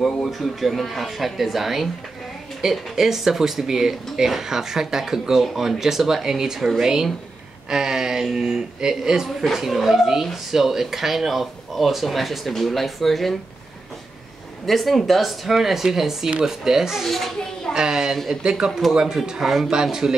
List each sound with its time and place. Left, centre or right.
0.0 s speech: centre
14.7 s speech: centre
17.0 s speech: centre
17.7 s speech: centre
19.4 s speech: centre
19.7 s speech: centre